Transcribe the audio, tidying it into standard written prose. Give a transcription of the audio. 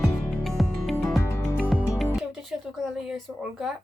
Witajcie na tym kanale, ja jestem Olga.